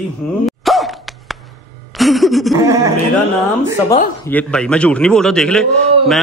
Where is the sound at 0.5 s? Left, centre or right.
Centre.